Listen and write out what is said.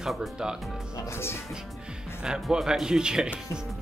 Cover of darkness. What about you, James?